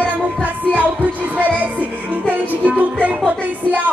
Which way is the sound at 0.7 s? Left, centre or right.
Right.